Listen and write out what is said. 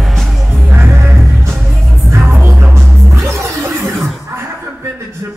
Now hold on. I haven't been to Jamaica.